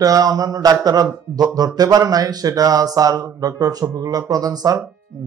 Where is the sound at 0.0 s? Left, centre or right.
Right.